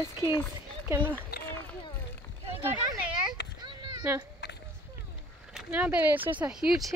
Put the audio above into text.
Keys gonna. Can we go down there? No. No, baby, it's just a huge